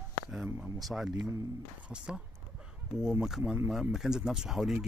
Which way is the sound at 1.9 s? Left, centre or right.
Centre.